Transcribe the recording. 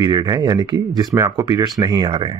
Period है, यानी कि जिसमें आपको पीरियड्स नहीं आ रहे हैं।